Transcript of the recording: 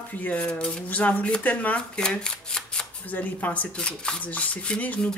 Puis vous vous en voulez tellement que vous allez y penser toujours. C'est fini, je n'oublie.